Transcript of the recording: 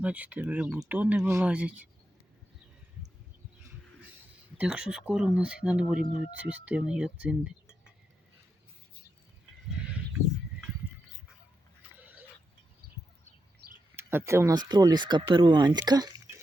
Бачите, вже бутони вилазять. Так що скоро у нас і на дворі будуть цвісти гіацинти. А це у нас проліска перуанська.